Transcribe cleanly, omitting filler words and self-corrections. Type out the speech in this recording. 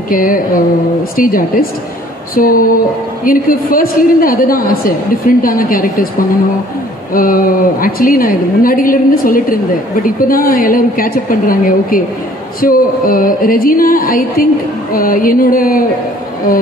இருக்கேன், stage artist. So எனக்கு ஃபர்ஸ்ட்லேருந்து அதுதான் ஆசை, டிஃப்ரெண்ட்டான கேரக்டர்ஸ் பண்ணணும். ஆக்சுவலி நான் இது முன்னாடியிலேருந்து சொல்லிட்டு இருந்தேன், பட் இப்போ தான் எல்லோரும் கேட்சப் பண்ணுறாங்க. Okay, so Regina, I think என்னோட